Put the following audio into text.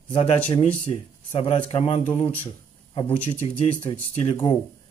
Задача миссии – собрать команду лучших, обучить их действовать в стиле Go.